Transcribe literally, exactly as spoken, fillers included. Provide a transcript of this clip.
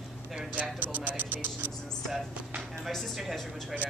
They're injectable medications and stuff. And my sister has rheumatoid